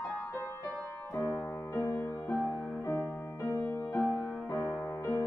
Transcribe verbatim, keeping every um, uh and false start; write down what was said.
(no speech)